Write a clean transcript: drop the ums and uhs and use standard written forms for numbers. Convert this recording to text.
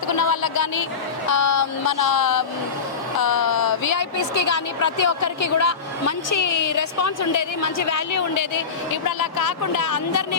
ఉన్న వాళ్ళకి కానీ, మన విఐపీస్కి కానీ ప్రతి ఒక్కరికి కూడా మంచి రెస్పాన్స్ ఉండేది, మంచి వాల్యూ ఉండేది. ఇప్పుడు అలా కాకుండా అందరినీ.